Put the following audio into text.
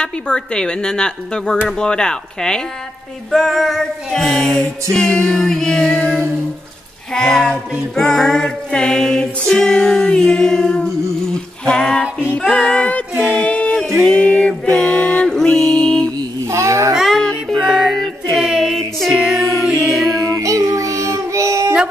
Happy birthday, and then we're going to blow it out, okay? Happy birthday to you. Happy birthday to you. Happy birthday, dear Bentley. Happy birthday to you. No.